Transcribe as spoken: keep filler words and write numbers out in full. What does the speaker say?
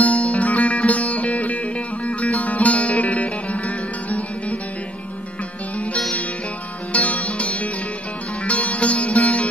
(no speech)